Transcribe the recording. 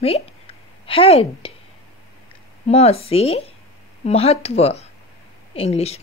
में हेड। म से महत्व, इंग्लिश।